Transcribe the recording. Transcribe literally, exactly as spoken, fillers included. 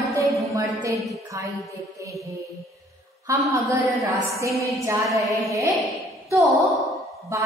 घुमड़ते दिखाई देते हैं। हम अगर रास्ते में जा रहे हैं तो।